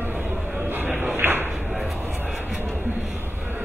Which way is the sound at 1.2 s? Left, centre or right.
Right.